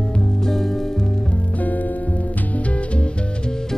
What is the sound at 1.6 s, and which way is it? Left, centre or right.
Music, left.